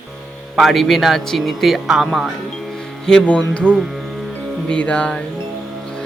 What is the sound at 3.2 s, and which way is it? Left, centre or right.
Speech, centre.